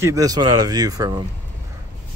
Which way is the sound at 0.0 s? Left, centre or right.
Centre.